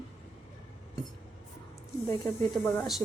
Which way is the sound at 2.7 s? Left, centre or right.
Centre.